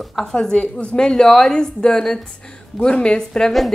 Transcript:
A fazer os melhores donuts gourmets para vender.